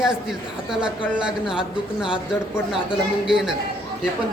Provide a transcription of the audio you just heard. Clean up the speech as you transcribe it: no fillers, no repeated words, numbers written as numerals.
असतील, हाताला कळ लागणं, हात दुखणं, हात जड पडणं, हाताला मुंगे येणं, हे पण.